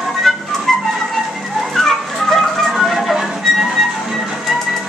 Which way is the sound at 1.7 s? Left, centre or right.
Centre.